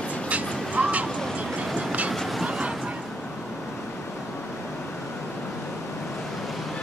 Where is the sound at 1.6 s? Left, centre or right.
Centre.